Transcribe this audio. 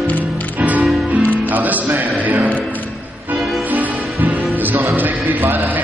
Now this man here is going to take me by the hand.